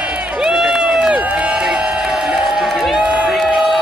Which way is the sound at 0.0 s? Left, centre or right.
Centre.